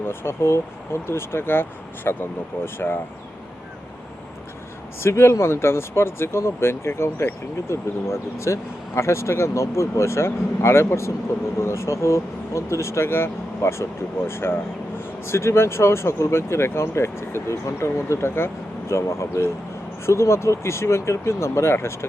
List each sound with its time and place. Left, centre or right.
0.0 s speech: left
4.9 s speech: left